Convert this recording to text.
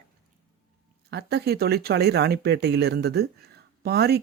அத்தகைய தொழிற்சாலை ராணிப்பேட்டையில் இருந்தது. பாரி.